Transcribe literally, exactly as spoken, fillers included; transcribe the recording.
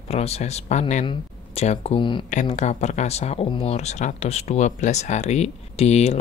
Proses panen jagung N K Perkasa umur seratus dua belas hari di